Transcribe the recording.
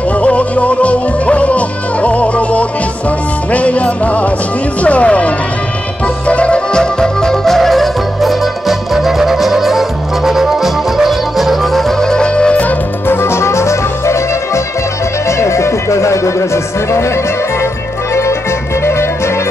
Od joro u kolo, koro vodi sa smeja nas nizam. Ето тук е най-добре за снимане.